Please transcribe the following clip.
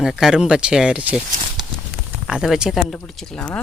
கரும்பச்சை ஆயிடுச்சு. அதை வச்சே கண்டுபிடிச்சிக்கலாம்.